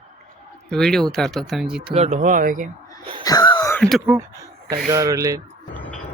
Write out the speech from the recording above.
Video ઉતારતો તમે જીતું. પેલો ઢો આવે કે તગારો લે.